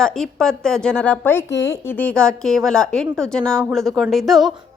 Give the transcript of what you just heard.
20 ಜನರ ಪೈಕಿ ಇದೀಗ ಕೇವಲ 8 ಜನ ಉಳಿದುಕೊಂಡಿದ್ದು.